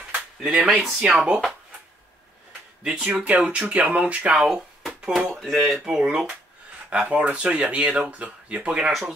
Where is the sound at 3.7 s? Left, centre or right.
Right.